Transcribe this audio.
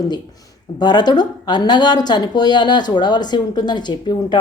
భరతుడు అన్నగారు చనిపోయేలా చూడవలసి ఉంటుందని చెప్పి ఉంటాడు.